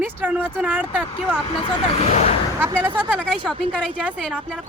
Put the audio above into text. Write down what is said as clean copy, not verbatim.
मिस्टरांवाचून अडतात किंवा आपल्याला स्वतःला काही शॉपिंग करायची असेल, आपल्याला.